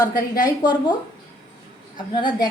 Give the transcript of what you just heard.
তরকারিটাই করব। আপনারা।